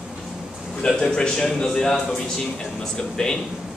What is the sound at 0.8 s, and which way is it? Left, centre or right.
A man's voice, centre.